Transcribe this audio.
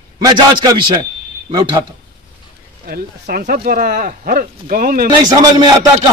मैं जांच का विषय मैं उठाता हूं। सांसद द्वारा हर गांव में नहीं समझ में आता।